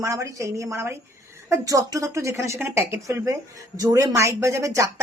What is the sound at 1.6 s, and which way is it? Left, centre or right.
Speech, right.